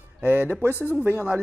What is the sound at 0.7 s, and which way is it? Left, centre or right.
Speech, left.